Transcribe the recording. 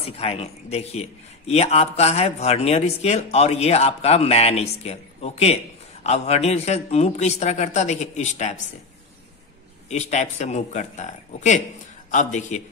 सिखाएंगे। देखिए ये आपका है वर्नियर स्केल और ये आपका main scale. Okay, अब vernier scale move किस तरह करता है, देखिए इस टाइप से, इस टाइप से मूव करता है। ओके, अब देखिए।